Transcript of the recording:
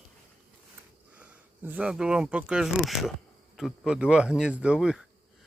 Ззаду вам покажу, що тут по два гніздових.